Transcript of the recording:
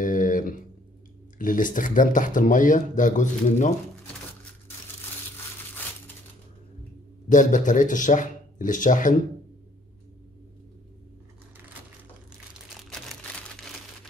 للاستخدام تحت المية، ده جزء منه. ده البطارية الشحن للشاحن.